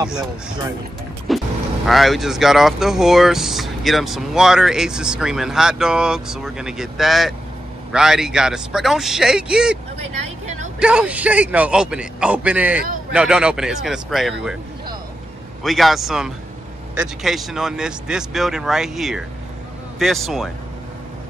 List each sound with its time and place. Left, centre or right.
1.3 s vehicle: centre
1.9 s speech: centre
9.9 s vehicle: right
10.8 s speech: centre
15.6 s speech: centre